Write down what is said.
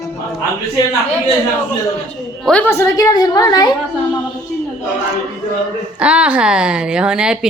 ওই বছরে কিনা দিয়েছেন মনে নাই? আহারে, এখন।